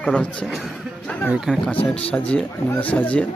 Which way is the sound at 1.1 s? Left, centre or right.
Left.